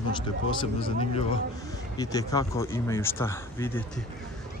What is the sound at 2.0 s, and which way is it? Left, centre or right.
Speech, centre.